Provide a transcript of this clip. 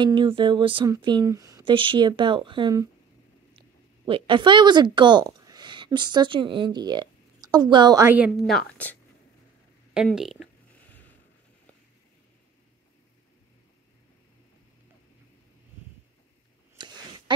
Knew there was something fishy about him. Wait, I thought it was a gull. I'm such an idiot. Oh, well, I am not. Ending.